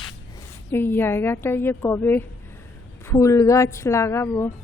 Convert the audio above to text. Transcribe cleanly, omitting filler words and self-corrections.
এই জায়গাটায় যে কবে ফুল গাছ লাগাবো।